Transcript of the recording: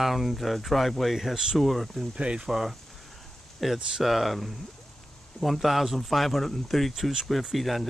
Driveway has sewer been paid for. It's 1,532 square feet on